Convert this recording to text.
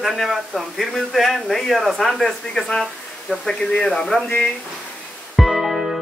धन्यवाद। तो हम फिर मिलते हैं नई और आसान रेसिपी के साथ। जब तक के लिए राम राम जी।